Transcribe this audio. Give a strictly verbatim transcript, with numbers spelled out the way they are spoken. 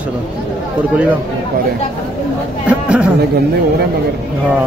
चलो कुरकुली का थोड़े गंदे हो रहे हैं मगर। हाँ।